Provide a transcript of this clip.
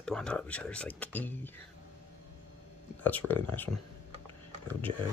On top of each other, it's like E. That's a really nice one. Little Jag.